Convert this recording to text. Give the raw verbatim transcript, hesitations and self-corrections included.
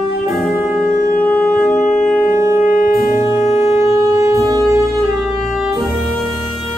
(no speech)